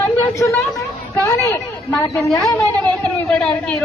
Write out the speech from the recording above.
పనిచేస్తున్నాం, కానీ మనకి న్యాయమైన వేతనం ఇవ్వడానికి.